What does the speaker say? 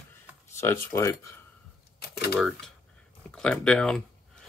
Sideswipe, alert, Clampdown.